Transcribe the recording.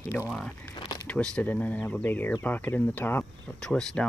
You don't want to twist it and then have a big air pocket in the top. So twist down.